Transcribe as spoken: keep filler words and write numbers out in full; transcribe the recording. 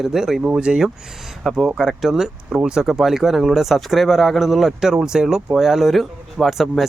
Remove ചെയ്യും. അപ്പോൾ correct ഒന്ന് റൂൾസൊക്കെ പാലിക്കുക. ഞങ്ങളുടെ സബ്സ്ക്രൈബർ ആകണം എന്നുള്ള ഒറ്റ റൂൾസേ ഉള്ളൂ. പോയാലൊരു വാട്സപ്പ്.